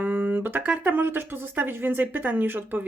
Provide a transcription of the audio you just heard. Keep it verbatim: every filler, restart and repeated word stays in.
Bo ta karta może też pozostawić więcej pytań niż odpowiedzi.